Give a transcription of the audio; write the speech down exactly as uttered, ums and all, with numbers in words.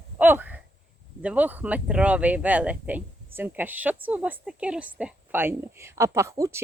Ох, двохметровий велетень. Синка, що це у вас таке росте? Файне, а пахуче.